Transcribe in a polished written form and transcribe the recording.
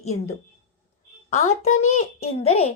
ಎಂದು. ಆತನೇ ಎಂದರೆ.